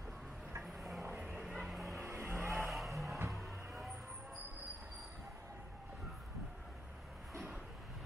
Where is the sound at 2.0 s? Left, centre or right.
Right.